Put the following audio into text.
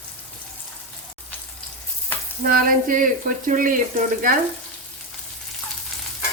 4-5 കൊച്ചുള്ളി ഇട്ട് കൊടുക്കാം.